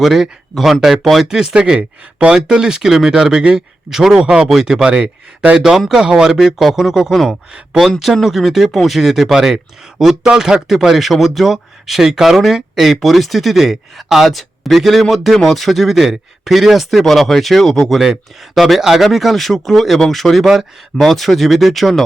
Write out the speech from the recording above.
সাগরে ঘন্টায় 35 থেকে 45 কিলোমিটার বেগে ঝোড়ো হাওয়া বইতে পারে। তাই দমকা হাওয়ার বেগ কখনো কখনো 55 কিমিতে পৌঁছে যেতে পারে। উত্তাল থাকতে পারে সমুদ্র। সেই কারণে এই পরিস্থিতিতে আজ বিকেলের মধ্যে মৎস্যজীবীদের ফিরে আসতে বলা হয়েছে উপকূলে। তবে আগামীকাল শুক্র এবং শনিবার মৎস্যজীবীদের জন্য।